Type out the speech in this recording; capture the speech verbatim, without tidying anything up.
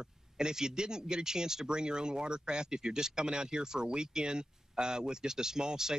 And if you didn't get a chance to bring your own watercraft, if you're just coming out here for a weekend uh, with just a small safe